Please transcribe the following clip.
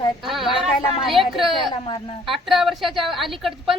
बायकायला मारणं, लेकरं. लेकराला मारणं. 18 वर्षाच्या अलीकडे पण.